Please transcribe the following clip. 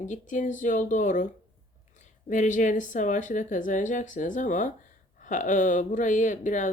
Gittiğiniz yol doğru. Vereceğiniz savaşı da kazanacaksınız ama burayı biraz